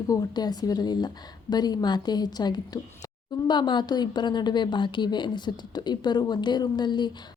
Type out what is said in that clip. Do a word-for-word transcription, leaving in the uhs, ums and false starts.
ಹೊಟ್ಟೆ ಹಸಿವಿರಲಿಲ್ಲ. ಬರೀ ಮಾತೇ ಹೆಚ್ಚಾಗಿತ್ತು. ತುಂಬ ಮಾತು ಇಬ್ಬರ ನಡುವೆ ಬಾಕಿ ಇವೆ ಎನಿಸುತ್ತಿತ್ತು. ಇಬ್ಬರೂ ಒಂದೇ ರೂಮ್ನಲ್ಲಿ.